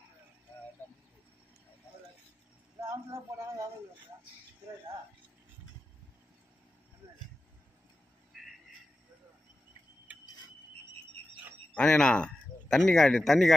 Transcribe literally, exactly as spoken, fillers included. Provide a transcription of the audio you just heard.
ஆனேண்ணா தண்ணி காட்டி தண்ணி.